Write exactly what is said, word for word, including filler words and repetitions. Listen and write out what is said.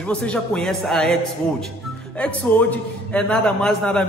Você já conhece a X-World? A X-World é nada mais nada